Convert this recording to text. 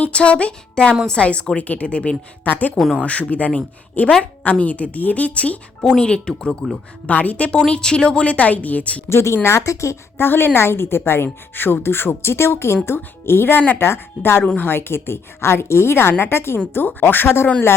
ইচ্ছা হবে তেমন সাইজ করে কেটে দেবেন, তাতে কোনো অসুবিধা নেই। এবার আমি এতে দিয়ে দিচ্ছি পনিরের টুকরোগুলো। বাড়িতে পনির ছিল বলে তাই দিয়েছি, যদি না থাকে তাহলে নাই দিতে পারেন। শুধু সবজিতেও কিন্তু এই রান্নাটা দারুণ হয় খেতে। আর এই রান্নাটা কিন্তু অসাধারণ লাগে।